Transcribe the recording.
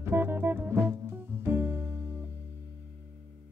(no speech)